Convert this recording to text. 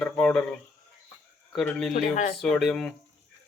Powder, curry leaf, sodium.